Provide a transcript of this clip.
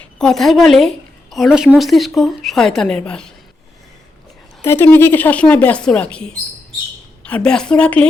কথায় বলে অলস মস্তিষ্ক শয়তানের বাস। তাই তো নিজেকে সবসময় ব্যস্ত রাখি, আর ব্যস্ত রাখলে।